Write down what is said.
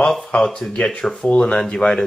Off, how to get your full and undivided